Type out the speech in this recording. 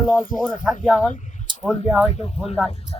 অল্প করে সার দেওয়া হয়, খোল দেওয়া হয়, কেউ খোল দেয়।